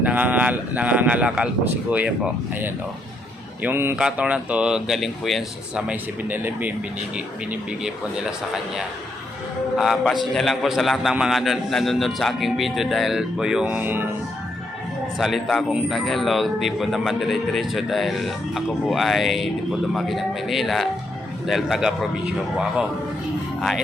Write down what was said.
Nangangalakal po si Kuya po. Ayan oh. Yung cutter na to, galing po yan sa may 7-Eleven, binibigay po nila sa kanya. Pasensya lang po sa lahat ng mga nanonood sa aking video dahil po yung salita kong Tagalog, di po naman dire-diretso dahil ako po ay di po lumaki ng Manila dahil taga-probinsya po ako.